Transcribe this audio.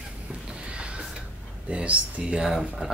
There's the an